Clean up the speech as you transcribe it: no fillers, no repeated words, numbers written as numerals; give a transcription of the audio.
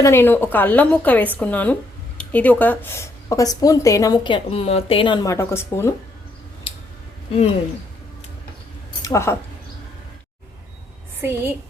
నేను ఒక అల్లం ముక్క వేసుకున్నాను. ఇది ఒక స్పూన్ తేనె ముఖ్య తేనె అనమాట, ఒక స్పూను. ఆహా. సి.